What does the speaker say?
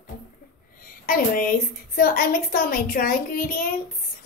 Anyways, so I mixed all my dry ingredients.